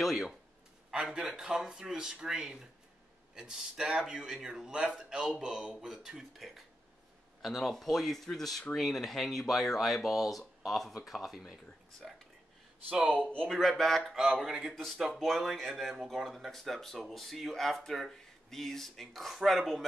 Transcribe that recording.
Kill you. I'm going to come through the screen and stab you in your left elbow with a toothpick. And then I'll pull you through the screen and hang you by your eyeballs off of a coffee maker. Exactly. So we'll be right back. We're going to get this stuff boiling, and then we'll go on to the next step. So we'll see you after these incredible